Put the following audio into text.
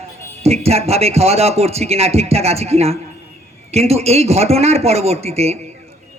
ঠিকঠাকভাবে খাওয়া দাওয়া করছি কিনা, ঠিকঠাক আছে কিনা। কিন্তু এই ঘটনার পরবর্তীতে।